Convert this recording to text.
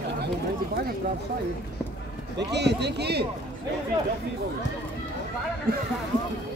Roubou debaixo da trave, só ele. Tem que ir, tem que ir.